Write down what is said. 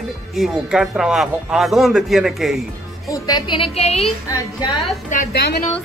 Y buscar trabajo, ¿a dónde tiene que ir? Usted tiene que ir a jobs.domino's.